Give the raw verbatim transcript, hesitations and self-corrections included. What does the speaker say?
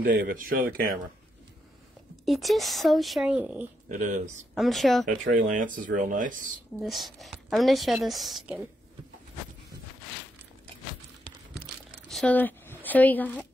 Davis, show the camera. It's just so shiny. It is. I'm gonna show That Trey Lance is real nice. This. I'm gonna show this skin. So, the, so we got.